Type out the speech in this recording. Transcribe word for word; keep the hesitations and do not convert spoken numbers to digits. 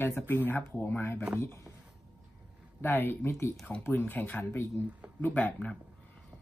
กนสปริงนะครับโผล่ออกมาแบบนี้ ได้มิติของปืนแข่งขันไปอีกรูปแบบนะครับ